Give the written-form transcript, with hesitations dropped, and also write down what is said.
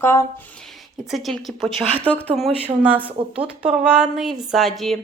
І це тільки початок, тому що в нас отут порваний, взаді.